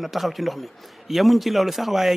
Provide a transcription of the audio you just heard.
A taxaw ci ndox mi, yemuñ ci loolu sax waaye.